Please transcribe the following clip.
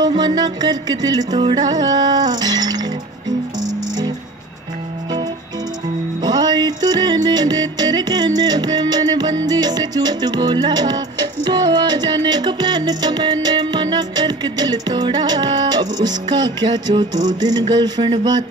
मना करके दिल तोड़ा। भाई तू रहने दे, तेरे कहने पे मैंने बंदी से झूठ बोला। गोवा जाने का प्लान था, मैंने मना करके दिल तोड़ा। अब उसका क्या जो 2 दिन गर्लफ्रेंड बात।